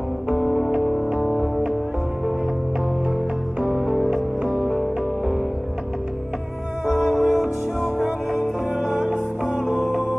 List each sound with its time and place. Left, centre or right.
0.3 s music: centre
3.6 s music: centre
6.9 s music: centre